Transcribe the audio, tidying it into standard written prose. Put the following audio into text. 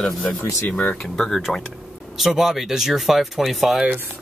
Of the greasy American burger joint. So Bobby, does your 525